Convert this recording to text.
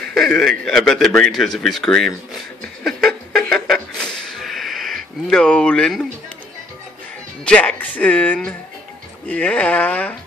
I bet they bring it to us if we scream. Nolan. Jackson. Yeah.